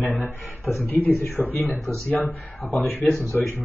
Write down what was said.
Das sind die, die sich für Bienen interessieren, aber nicht wissen, soll ich nun